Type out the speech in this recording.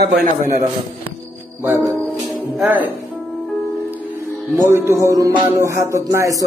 Bruyne Bruyne ৰখ, বয় বয়। এই মইতো সৰু মানুহ, হাতত নাই।